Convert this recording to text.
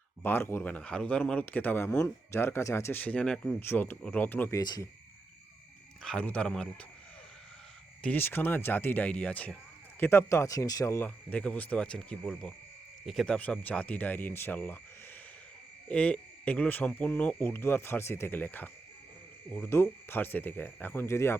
বার করবে না। হারুত আর মারুত কেতাব এমন, যার কাছে আছে সে যেন এক রত্ন পেয়েছি। হারুত আর মারুত 30খানা জাতি ডায়েরি আছে, কেতাব তো আছে ইনশাআল্লাহ, দেখে বুঝতে পারছেন কি বলবো। এ কেতাব সব জাতি ডায়েরি ইনশাআল্লাহ। এগুলো সম্পূর্ণ উর্দু আর ফার্সি থেকে লেখা, উর্দু ফার্সি থেকে। এখন যদি।